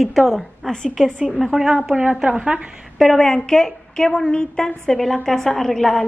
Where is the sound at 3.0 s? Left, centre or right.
Centre.